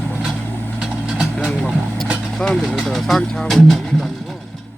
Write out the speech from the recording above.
그냥 막 사람들이 그러더라. 상차하고 있는 일도 아니고.